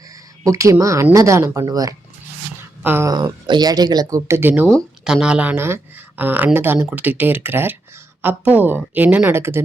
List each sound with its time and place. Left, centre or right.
0.4 s speech: right
2.8 s speech: right
3.1 s speech: right
4.3 s speech: right
5.0 s speech: centre
5.5 s speech: right
9.3 s speech: right